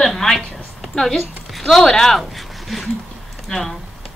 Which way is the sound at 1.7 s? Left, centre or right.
Centre.